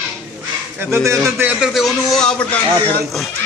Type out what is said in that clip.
ایدھر تے، ایدھر تے، ایدھر تے اوہنوں اوہ آپ ورتان یار۔